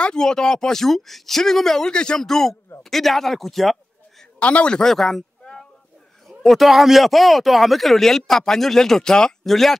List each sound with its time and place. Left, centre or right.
0.0 s speech: centre
4.4 s a man's voice: left
4.7 s speech: centre
5.4 s a sound: centre
6.2 s speech: centre